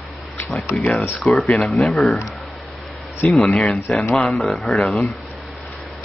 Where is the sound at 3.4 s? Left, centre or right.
Left.